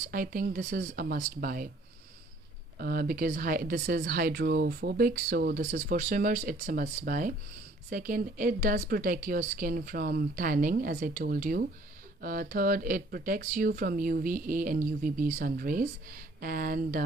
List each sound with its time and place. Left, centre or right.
0.1 s speech: right
2.8 s speech: right